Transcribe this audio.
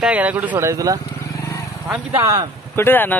काय करायचं, कुठे सोडायचं तुला? थांब की थांब. कुठे जाणार?